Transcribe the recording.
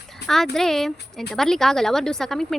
ಆದರೆ ಎಂತ ಬರಲಿಕ್ಕೆ ಆಗಲ್ಲ, ಅವರದ್ದು ಸಹ ಕಮಿಟ್ಮೆಂಟ್.